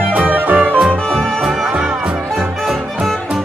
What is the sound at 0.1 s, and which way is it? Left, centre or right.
Music, right.